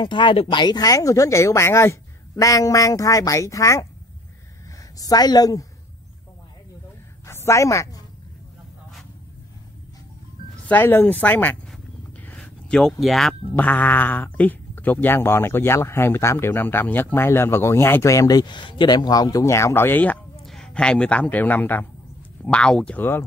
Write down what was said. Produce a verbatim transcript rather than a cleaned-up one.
Thai được bảy tháng cô chú anh chị các bạn ơi. Đang mang thai bảy tháng. Sái lưng, sái mặt, sái lưng, sái mặt. Chốt giá ba ý, chốt giá bò này có giá là hai mươi tám triệu năm trăm, nhấc máy lên và gọi ngay cho em đi, chứ để em ông chủ nhà ông đổi ý á. hai mươi tám triệu năm trăm bao chữa luôn.